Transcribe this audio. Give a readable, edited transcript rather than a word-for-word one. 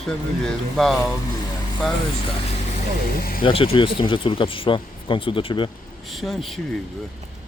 Żeby nie dbała o mnie. Pamiętaj. Jak się czujesz z tym, że córka przyszła w końcu do ciebie? Szczęśliwy.